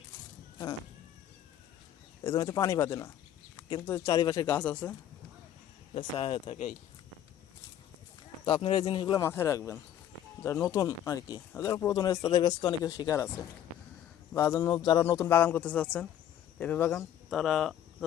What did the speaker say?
হ্যাঁ, এই জমিতে পানি বাঁধে না, কিন্তু চারিপাশে গাছ আছে, ছায়া হয়ে থাকে। এই তো আপনারা এই জিনিসগুলো মাথায় রাখবেন যারা নতুন আর কি, আর যারা পুরাতন হয়েছে তাদের কাছে তো অনেক কিছু শিকার আছে, বা যারা নতুন বাগান করতে চাচ্ছেন পেঁপে বাগান, তারা।